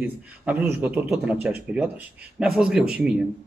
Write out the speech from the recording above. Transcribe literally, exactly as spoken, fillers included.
Am pierdut jucători tot în aceeași perioadă și mi-a fost greu și mie.